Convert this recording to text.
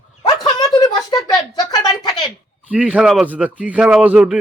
ওই খম্মা তুলি বসে থাকবেন, যখন বাড়ি থাকেন। কি খারাপ আছে তা? কি খারাপ আছে ওটি?